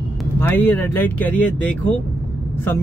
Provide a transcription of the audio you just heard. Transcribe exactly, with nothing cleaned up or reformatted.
भाई ये red light कह रही है देखो।